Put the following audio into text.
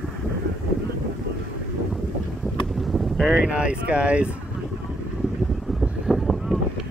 Very nice, guys.